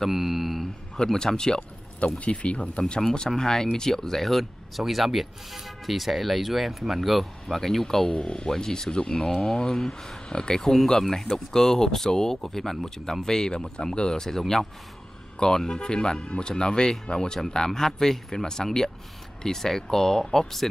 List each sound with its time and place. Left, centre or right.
0.0 s speech: centre
0.9 s speech: centre
2.1 s speech: left
3.0 s speech: centre
8.1 s speech: left